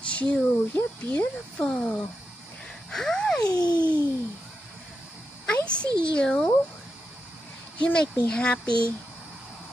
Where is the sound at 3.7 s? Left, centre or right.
Right.